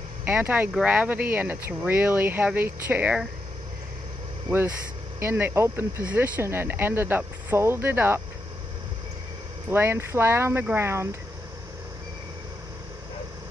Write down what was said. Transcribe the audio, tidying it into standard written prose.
Anti-gravity, and it's really heavy chair was in the open position and ended up folded up, laying flat on the ground.